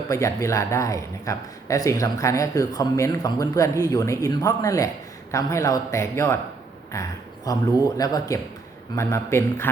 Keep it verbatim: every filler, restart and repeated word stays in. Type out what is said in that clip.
ประหยัดเวลาได้นะครับ และสิ่งสำคัญก็คือคอมเมนต์ของเพื่อนๆที่อยู่ใน inbox นั่นแหละทำให้เราแตกยอดอาความรู้แล้วก็เก็บมันมาเป็นคลัง